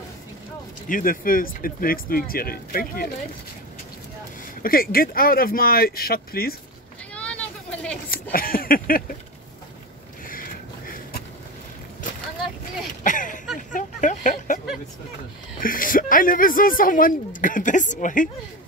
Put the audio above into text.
You the first. It's next week, Thierry. Thank you. Okay, get out of my shot, please. Hang on, I've got my legs. I'm like I never saw someone go this way.